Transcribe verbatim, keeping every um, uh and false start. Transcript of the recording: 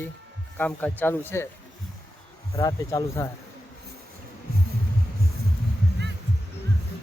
કામકાજ ચાલુ છે, રાતે ચાલુ થાય.